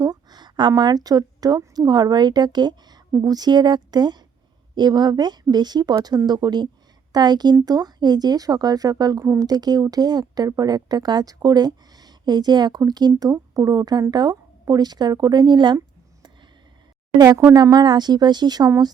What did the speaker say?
আমার ছোট্ট ঘরবাড়িটাকে গুছিয়ে রাখতে এভাবে বেশি পছন্দ করি। তাই কিন্তু এই যে সকাল সকাল ঘুম থেকে উঠে একটার পর একটা কাজ করে এই যে এখন কিন্তু পুরো উঠানটাও পরিষ্কার করে নিলাম। আর এখন আমার আশেপাশে সমস্ত।